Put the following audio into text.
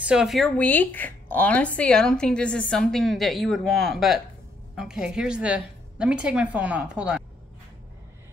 So if you're weak, honestly, I don't think this is something that you would want. But okay, here's the, let me take my phone off. Hold on.